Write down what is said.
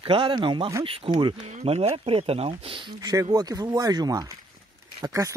Clara não, marrom escuro, mas não era preta não. Chegou aqui e falou, uai, Gilmar, a